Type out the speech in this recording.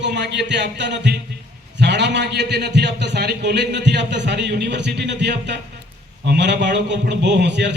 માગીએ તે આપતા નથી, શાળા માગીએ તે નથી આપતા, સારી કોલેજ નથી આપતા, સારી યુનિવર્સિટી નથી આપતા. અમારા બાળકો પણ બહુ હોશિયાર.